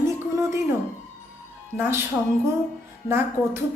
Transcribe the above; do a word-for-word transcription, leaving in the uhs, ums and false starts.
কোনোদিনও, না সঙ্গ না কথোপ।